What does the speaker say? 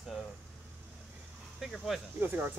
So pick your poison. You gonna take our